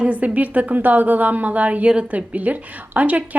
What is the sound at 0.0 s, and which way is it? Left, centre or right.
Speech, right.